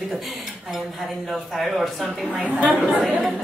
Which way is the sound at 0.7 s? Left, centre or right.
Centre.